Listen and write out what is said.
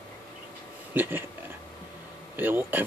Available.